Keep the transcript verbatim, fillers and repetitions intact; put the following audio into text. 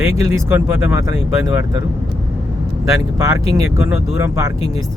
Vehicle తీసుకొని పోతే మాత్రం ఇబ్బంది పడతారు. దానికి పార్కింగ్ ఎక్కడో దూరం పార్కింగ్ ఇస్తారు.